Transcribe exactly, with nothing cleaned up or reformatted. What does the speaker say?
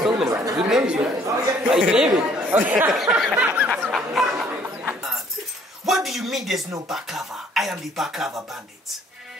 Filming right now. He knows you. You can hear me. What do you mean there's no baklava? I am the baklava bandit.